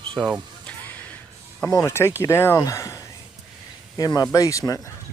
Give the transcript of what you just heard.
So I'm going to take you down in my basement.